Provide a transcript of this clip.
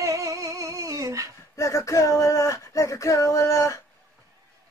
Like a koala, like a koala.